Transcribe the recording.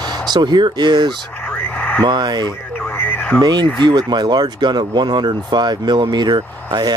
So here is my main view with my large gun at 105 millimeter. I